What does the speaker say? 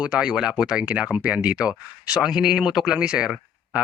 Tayo, wala po tayong kinakampihan dito. So ang hinihimutok lang ni Sir,